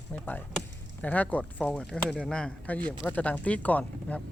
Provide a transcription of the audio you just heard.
ไม่ไป แต่ถ้ากด forward ก็คือเดินหน้า ถ้าเหยียบก็จะดังตีดก่อนนะครับ